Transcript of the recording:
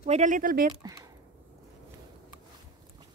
Wait a little bit.